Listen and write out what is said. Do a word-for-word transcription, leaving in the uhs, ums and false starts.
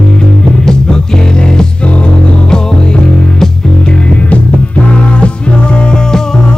Lo tienes todo hoy. Hazlo.